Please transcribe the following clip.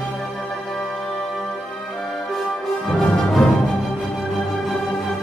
(no speech)